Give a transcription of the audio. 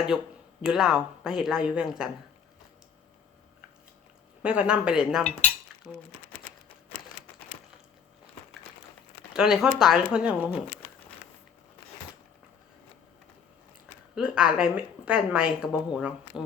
อยู่ลาว ประเทศลาว อยู่เวียงจันทน์ แม่ก็นำไปเล่นนำ ตอนนี้เขาตายหรือเขายังบ่ฮู้ หรืออาจได้แฟนใหม่ก็บ่ฮู้เนาะ